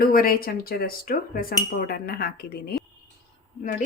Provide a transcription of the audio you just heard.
2.5 ಚಮಚದಷ್ಟು ರಸಂ ಪೌಡರ್ನ ಹಾಕಿದ್ದೀನಿ ನೋಡಿ.